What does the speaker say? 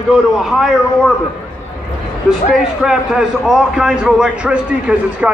Go to a higher orbit. The spacecraft has all kinds of electricity because it's got